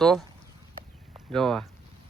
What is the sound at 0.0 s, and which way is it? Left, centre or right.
Speech, centre.